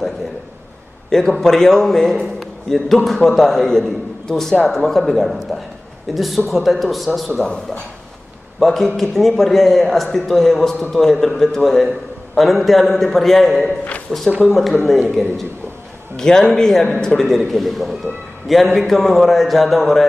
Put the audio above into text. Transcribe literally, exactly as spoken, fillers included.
कह रहे। एक पर्याय में ये दुख होता है यदि, तो उससे आत्मा का बिगाड़ होता है, यदि सुख होता है तो उससे सुधार होता है। बाकी कितनी पर्याय है, अस्तित्व है, वस्तुत्व है, द्रव्यत्व है, अनंत अनंत पर्याय है, उससे कोई मतलब नहीं है कह रहे जीव को। ज्ञान भी है अभी थोड़ी देर के लिए कहो तो ज्ञान भी कम हो रहा है, ज़्यादा हो रहा है।